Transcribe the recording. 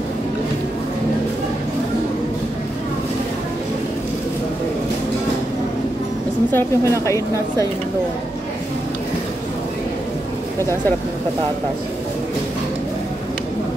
Mas masarap yung kinakain natin sa Yunlo. Talaga ang sarap ng patatas.